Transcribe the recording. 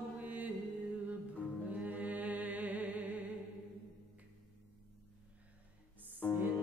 Will break.